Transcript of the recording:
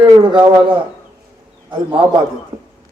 కావాలా, అది మా బాధ్యత.